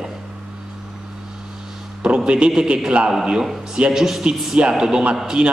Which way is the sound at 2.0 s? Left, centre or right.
Centre.